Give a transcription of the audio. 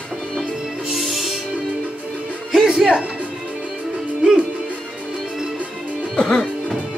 He's here.